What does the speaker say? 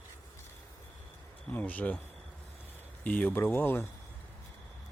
Ну, вже її обривали.